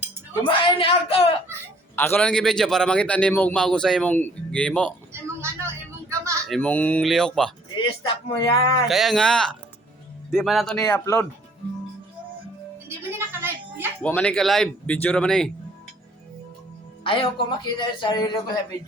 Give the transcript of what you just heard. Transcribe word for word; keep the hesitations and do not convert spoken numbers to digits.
Kumain na ako! Ako lang gi-video para makita nimo ugma ko sa imong gimo, Imong ano, imong gama. Imong lihok ba. I-stop mo yan. Kaya nga di man nato ni upload. Hindi mo ni naka-live, kuya. Wa man ni ka live, video ra man ni. Ayaw ko makita yung sarili ko sa video.